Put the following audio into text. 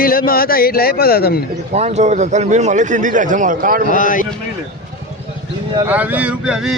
બિલમાં હતા એટલે આપ્યા હતા તમને. 500 તો તને બિલમાં લખીને દીધા જમા કાર્ડમાં. હા. આ 20 રૂપિયા 20.